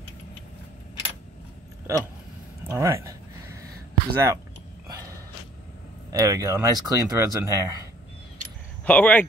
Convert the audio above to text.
Oh, all right. This is out. There we go. Nice clean threads in here. All right,